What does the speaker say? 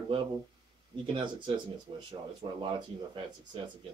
Level, you can have success against West Shaw. That's where a lot of teams have had success against.